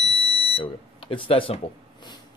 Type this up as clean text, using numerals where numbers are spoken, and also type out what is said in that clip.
There we go. It's that simple.